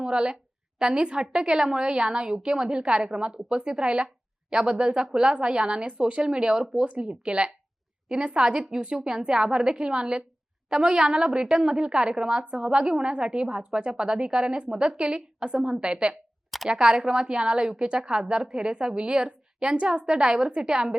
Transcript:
समोर आलंय. त्यांनीच हट्ट केल्यामुळे याना युकेमधील कार्यक्रमात उपस्थित राहिल्या. याबद्दलचा खुलासा यानाने सोशल मीडियावर पोस्ट लिहित केलाय. तिने साजिद युसुफ यांचे आभार देखील मानलेत. त्यामुळे यानाला ब्रिटनमधील कार्यक्रमात सहभागी होण्यासाठी भाजपाच्या पदाधिकाऱ्यानेच मदत केली असं म्हणता येते. या कार्यक्रमात यानाला युकेच्या खासदार थेरेसा विलियर्स यांच्या हस्ते डायव्हर्सिटी.